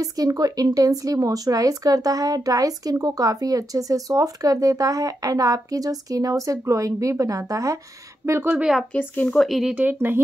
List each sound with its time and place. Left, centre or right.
0.0 s a woman's voice: right
8.5 s speech: centre
8.9 s speech: left
9.3 s a woman's voice: centre
9.9 s speech: right